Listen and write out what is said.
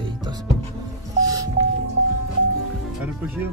Deditos.